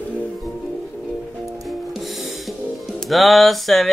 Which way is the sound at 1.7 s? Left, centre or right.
Centre.